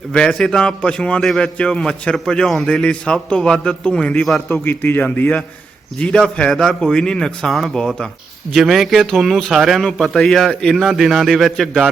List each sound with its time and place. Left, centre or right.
0.1 s a man's voice: centre
4.6 s speech: left
6.0 s a man's voice: centre
10.8 s a man's voice: centre